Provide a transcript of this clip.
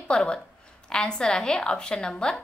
पर्वत. ॲन्सर आहे option number.